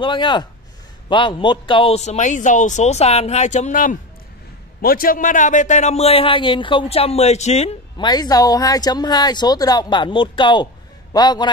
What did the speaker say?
Các bác nhá. Vâng, một cầu máy dầu số sàn 2.5. Một chiếc Mazda BT-50 2019, máy dầu 2.2 số tự động bản một cầu. Vâng, con này.